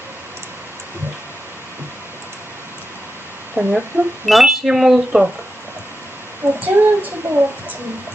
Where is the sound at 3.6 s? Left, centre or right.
Right.